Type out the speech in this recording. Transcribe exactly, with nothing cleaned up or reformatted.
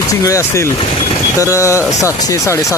चिंगळे असतील तर अ, सातशे साडेसात.